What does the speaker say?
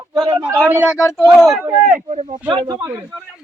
પાણી ના કરતો.